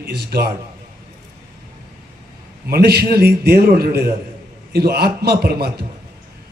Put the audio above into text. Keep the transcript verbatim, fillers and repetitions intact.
Is God. ಮನುಷ್ಯನಲ್ಲಿ ದೇವರು ಒಳಗಡೆ ಇದ್ದಾರೆ. ಇದು ಆತ್ಮ ಪರಮಾತ್ಮ.